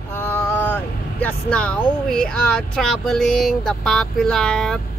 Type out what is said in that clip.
Just now, we are traveling the popular